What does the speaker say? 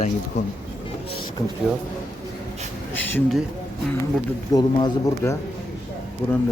Yedik onu. Sıkıntı yok. Şimdi burada dolum ağzı burada. Buranın.